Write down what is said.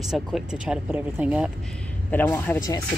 So quick to try to put everything up, but I won't have a chance to.